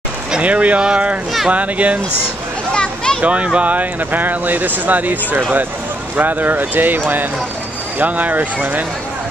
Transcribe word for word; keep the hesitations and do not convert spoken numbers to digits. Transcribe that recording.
And here we are, Flanagan's, going by, and apparently this is not Easter, but rather a day when young Irish women